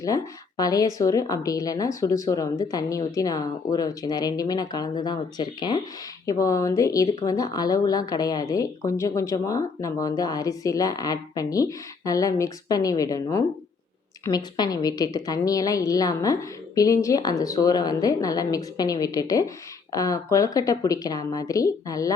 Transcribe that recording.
பழைய சோறு அப்படி இல்லைன்னா சுடுசோறை வந்து தண்ணி ஊற்றி நான் ஊற வச்சுருந்தேன். ரெண்டுமே நான் கலந்து தான் வச்சுருக்கேன். இப்போது வந்து இதுக்கு வந்து அளவுலாம் கிடையாது. கொஞ்சம் கொஞ்சமாக நம்ம வந்து அரிசியில் ஆட் பண்ணி நல்லா மிக்ஸ் பண்ணி விடணும். மிக்ஸ் பண்ணி விட்டுட்டு தண்ணியெல்லாம் இல்லாமல் பிழிஞ்சு அந்த சோறை வந்து நல்லா மிக்ஸ் பண்ணி விட்டுட்டு கொழுக்கட்டை பிடிக்கிற மாதிரி நல்லா.